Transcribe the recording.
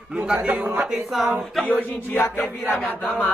Nunca deu uma atenção e hoje em dia quer virar minha dama.